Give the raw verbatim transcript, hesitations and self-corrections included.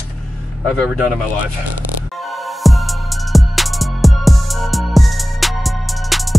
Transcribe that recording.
I've ever done in my life.